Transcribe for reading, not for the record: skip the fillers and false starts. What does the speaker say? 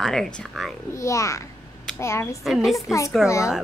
Time. Yeah. Wait, are we still I miss this girl.